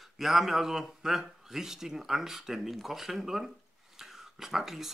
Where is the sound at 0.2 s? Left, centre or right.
Centre.